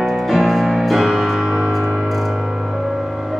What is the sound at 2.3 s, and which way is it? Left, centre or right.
Music, centre.